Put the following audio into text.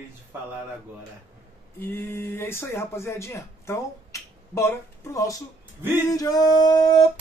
De falar agora. E é isso aí, rapaziadinha. Então, bora pro nosso vídeo!